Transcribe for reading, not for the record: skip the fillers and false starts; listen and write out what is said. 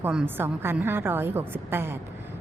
คม 2568